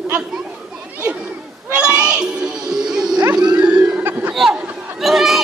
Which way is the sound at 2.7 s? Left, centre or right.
Centre.